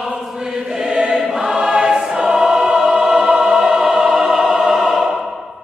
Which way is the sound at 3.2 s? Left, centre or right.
Right.